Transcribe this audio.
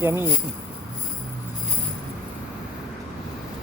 ยังมีอีก